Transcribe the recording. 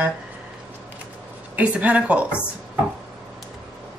Ace of Pentacles.